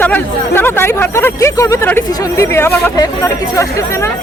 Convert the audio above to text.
তারা দায়ভার, তারা কি করবে, তারা ডিসিশন দিবে। আমার মাথায় এখন আর কিছু আসতেছে না।